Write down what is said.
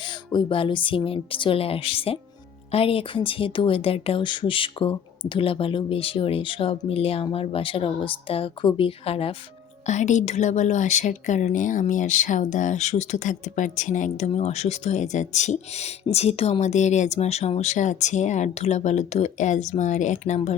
ওই বালু সিমেন্ট চলে আসছে। আর এখন যেহেতু ওয়েদারটাও শুষ্ক, ধুলাবালু বেশি ওড়ে, সব মিলে আমার বাসার অবস্থা খুবই খারাপ। আর এই ধুলাবালু আসার কারণে আমি আর সাউদা সুস্থ থাকতে পারছি না, একদমই অসুস্থ হয়ে যাচ্ছি। যেহেতু আমাদের অ্যাজমার সমস্যা আছে, আর ধুলাবালু তো অ্যাজমার এক নাম্বার।